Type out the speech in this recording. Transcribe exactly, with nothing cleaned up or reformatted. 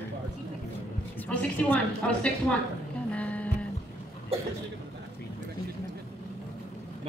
Oh, sixty-one. Oh, six one. Come on.